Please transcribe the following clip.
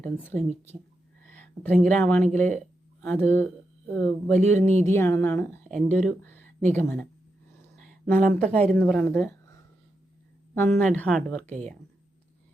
ശ്രമിക്കുക. അത്രയെങ്കിലും ആവുകയാണെങ്കിൽ അത് വലിയൊരു നീതിയാണെന്നാണ് എന്റെ ഒരു നിഗമനം. നാലാമത്തെ കാര്യം എന്ന് പറയുന്നത് നന്നായിട്ട് ഹാർഡ് വർക്ക് ചെയ്യുക.